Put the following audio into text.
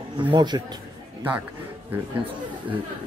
Может. Tak, więc.